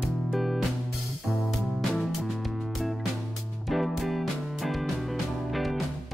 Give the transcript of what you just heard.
(no speech)